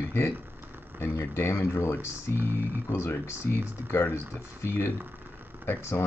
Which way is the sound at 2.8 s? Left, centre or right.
Left.